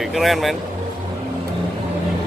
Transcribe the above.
Keren, men.